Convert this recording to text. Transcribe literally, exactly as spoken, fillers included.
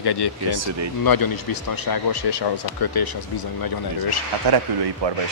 Egyébként készül így. Nagyon is biztonságos, és ahhoz a kötés az bizony nagyon erős. Hát a repülőiparban is.